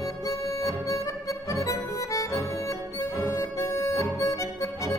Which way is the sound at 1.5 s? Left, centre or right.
Left.